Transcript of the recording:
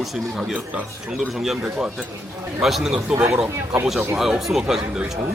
수 있는 가게였다 정도로 정리하면 될 것 같아. 맛있는 거 또 먹으러 가보자고. 아, 없으면 못하지. 근데 여기 정말.